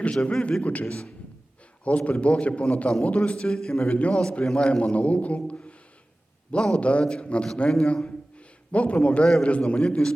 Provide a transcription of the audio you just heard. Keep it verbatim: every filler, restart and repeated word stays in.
Живи, вік учись. Господь Бог є повнота мудрості, і ми від Нього сприймаємо науку, благодать, натхнення. Бог промовляє в різноманітний.